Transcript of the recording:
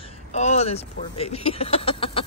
Oh, this poor baby.